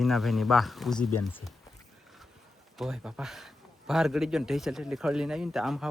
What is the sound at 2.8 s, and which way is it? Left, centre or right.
Speech, centre.